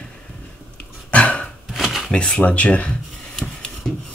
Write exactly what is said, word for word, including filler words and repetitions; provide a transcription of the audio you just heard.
Myslet, že